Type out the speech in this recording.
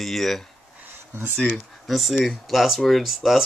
Yeah. Let's see. Let's see. Last words. Last.